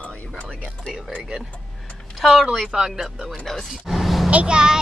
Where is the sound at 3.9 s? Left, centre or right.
Centre.